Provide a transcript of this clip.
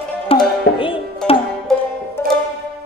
(no speech)